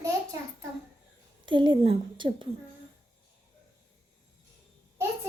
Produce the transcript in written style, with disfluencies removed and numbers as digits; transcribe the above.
ఏం చేస్తాం? తెలియదు నాకు, చెప్పు. ఏం?